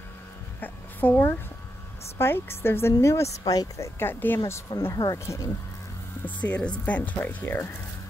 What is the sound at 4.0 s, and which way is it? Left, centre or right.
Speech, left.